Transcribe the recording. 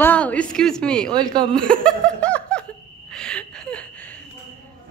Wow, excuse me, welcome.